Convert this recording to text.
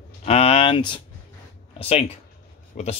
And a sink with a